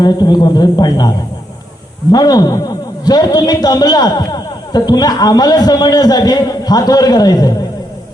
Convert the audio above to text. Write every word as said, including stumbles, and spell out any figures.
तुम्ही कोणतरी पडणार. म्हणून जर तुम्ही दमलात तर तुम्ही आम्हाला समजण्यासाठी हात वर करायचं.